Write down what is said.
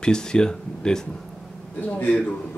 Piece here. There's Yesterday.